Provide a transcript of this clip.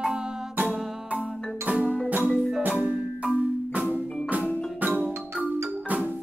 が中さん、友達と。